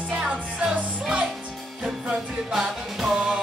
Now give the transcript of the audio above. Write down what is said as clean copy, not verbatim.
Sounds so slight, confronted by the call.